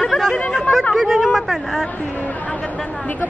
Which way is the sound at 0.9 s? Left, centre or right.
Centre.